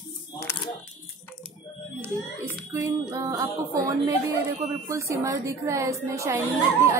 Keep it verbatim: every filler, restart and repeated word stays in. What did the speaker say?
Screen आपको phone में भी ये देखो बिल्कुल सिमर दिख रहा है, इसमें शाइनिंग कितनी।